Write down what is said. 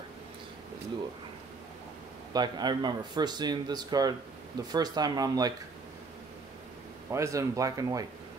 Lure. Black. I remember first seeing this card the first time, I'm like, why is it in black and white?